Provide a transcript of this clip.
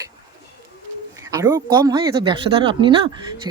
আরও কম হয়, এ তো ব্যবসাদার আপনি না।